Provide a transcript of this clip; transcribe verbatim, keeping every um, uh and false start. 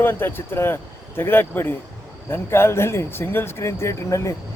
ಚಿತ್ರ ತೆಗೆದಾಕಬೇಡಿ. ನನ್ನ ಕಾಲದಲ್ಲಿ single screen ಥಿಯೇಟ್ರ್ನಲ್ಲಿ.